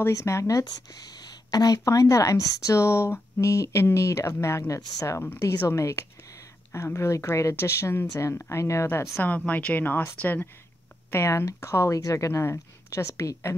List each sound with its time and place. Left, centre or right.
0.0 s speech: left
0.7 s speech: left
9.2 s a woman's voice: centre
11.1 s speech: left